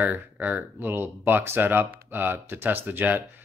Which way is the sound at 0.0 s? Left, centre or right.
Right.